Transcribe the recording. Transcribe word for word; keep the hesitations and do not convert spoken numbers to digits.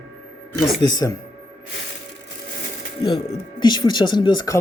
Nasıl desem? Ya diş fırçasını biraz kalın.